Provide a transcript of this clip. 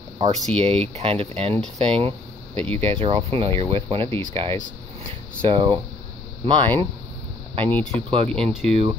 RCA kind of end thing that you guys are all familiar with, one of these guys. So mine, I need to plug into